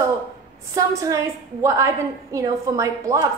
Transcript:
So sometimes what I've been, you know, for my blogs,